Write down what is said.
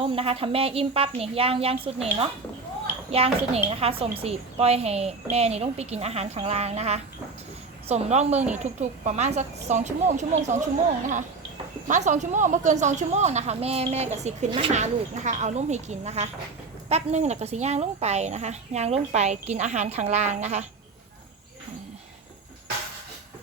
มนะคะถ้าแม่อิ่มปั๊บนี่ย่างย่างสุดนี่เนาะ ย่างสุดนี่นะคะสมสีปล่อยให้แม่นี่ลงไปกินอาหารข้างล่างนะคะ สมร่องเมืองนี่ทุก ๆ ประมาณสัก2 ชั่วโมงชั่วโมง2 ชั่วโมงนะคะ ประมาณ2 ชั่วโมงบ่เกิน2 ชั่วโมงนะคะ แม่ก็สิขึ้นมาหาลูกนะคะ เอานมให้กินนะคะ แป๊บหนึงแล้วก็สิย่างลงไปนะคะย่างลงไปกินอาหารข้างล่างนะคะ